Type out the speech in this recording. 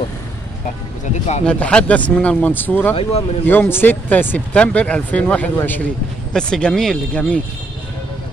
نتحدث من المنصورة. أيوة، من يوم 6 سبتمبر 2021. بس جميل جميل.